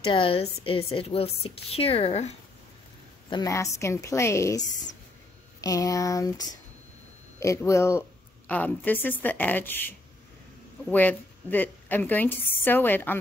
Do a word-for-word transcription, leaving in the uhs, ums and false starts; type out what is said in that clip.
Does is it will secure the mask in place, and it will, um, this is the edge where the, I'm going to sew it on.